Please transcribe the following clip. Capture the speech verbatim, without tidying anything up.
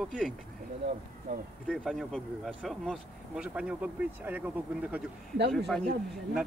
Piękne. Dobra, dobra, dobra. Gdyby pani obok była, co? Może, może pani obok być? A jak obok będę chodził? Dobrze, Żeby pani dobrze, no. Na